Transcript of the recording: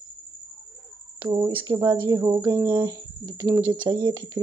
तो इसके बाद ये हो गई हैं जितनी मुझे चाहिए थी। फिर।